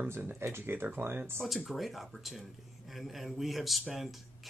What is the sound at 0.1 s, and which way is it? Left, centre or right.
Speech, right.